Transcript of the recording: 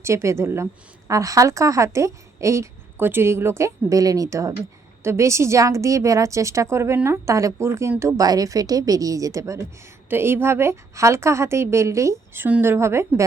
চেপে ধরলাম। আর হালকা হাতে এই কচুরিগুলোকে বেলে নিতে হবে। তো বেশি জাঁক দিয়ে বেলার চেষ্টা করবেন না, তাহলে পুর কিন্তু বাইরে ফেটে বেরিয়ে যেতে পারে। তো এইভাবে হালকা হাতেই বেললেই সুন্দরভাবে।